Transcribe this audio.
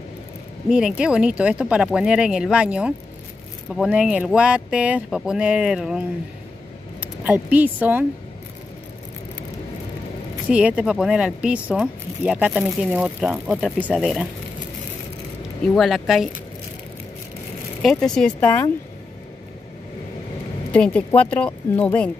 Miren qué bonito esto para poner en el baño, para poner en el water, para poner al piso. Sí, este es para poner al piso. Y acá también tiene otra pisadera. Igual acá hay. Este sí está 34.90.